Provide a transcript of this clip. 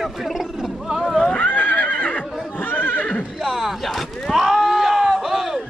Ja. Ja.